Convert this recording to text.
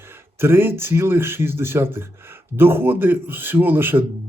3,6. Доходи всього лише.